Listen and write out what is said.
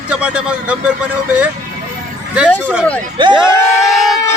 तुमच्या पाठीमागे खंबीरपणे उभे आहे. जय शिवराय.